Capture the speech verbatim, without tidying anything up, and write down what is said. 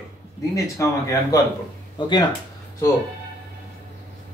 దీన్ని H comma కే అనుకోవాలి ఇప్పుడు, ఓకేనా? సో.